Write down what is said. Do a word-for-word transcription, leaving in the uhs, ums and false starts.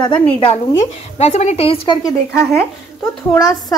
ज़्यादा नहीं डालूंगी। वैसे मैंने टेस्ट करके देखा है तो थोड़ा सा।